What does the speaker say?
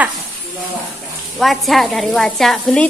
Wajak, dari Wajak. Beli.